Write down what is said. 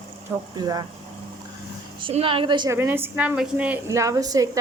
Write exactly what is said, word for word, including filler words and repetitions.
Çok güzel. Şimdi arkadaşlar, ben eskiden makine ilave su ekler.